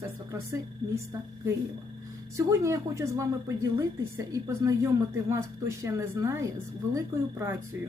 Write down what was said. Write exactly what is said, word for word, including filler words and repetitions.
Мистецтва краси міста Києва. Сьогодні я хочу з вами поділитися і познайомити вас, хто ще не знає, з великою працею.